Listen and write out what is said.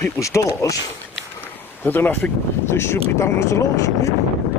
People's doors, then I think this should be down as the law, shouldn't it?